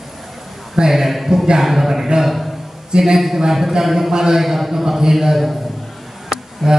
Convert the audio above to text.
ได้ทุกอย่างแล้วบัดนี้เด้อ สิ่งใดที่ถวายพระเจ้ายกมาเลยครับ ยกประเคนเลยครับ